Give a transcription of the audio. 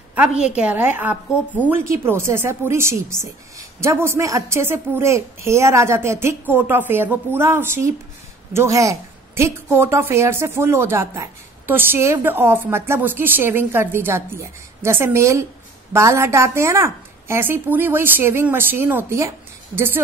अब ये कह रहा है आपको वूल की प्रोसेस है पूरी शीप से, जब उसमें अच्छे से पूरे हेयर आ जाते हैं, thick coat of hair, वो पूरा शीप जो है thick coat of hair से फुल हो जाता है, तो शेव्ड ऑफ मतलब उसकी शेविंग कर दी जाती है। जैसे मेल बाल हटाते हैं ना, ऐसी पूरी वही शेविंग मशीन होती है जिससे।